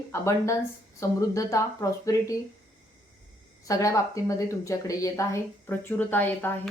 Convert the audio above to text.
Abundance, समृद्धता, prosperity सगळ्या बाबतीमध्ये तुमच्याकडे येत आहे, प्रचुरता येत आहे.